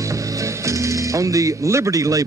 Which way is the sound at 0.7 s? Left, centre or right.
Right.